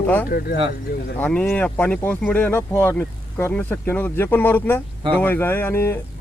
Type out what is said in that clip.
आणि पाणी पाऊसमुळे ना फवारणी करणं शक्य नव्हतं. जे पण मारूत ना दवाई जाय आणि.